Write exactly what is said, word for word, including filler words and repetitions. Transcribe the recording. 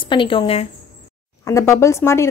பண்ணிக்கோங்க. அந்த பபிள்ஸ் மாதிரி.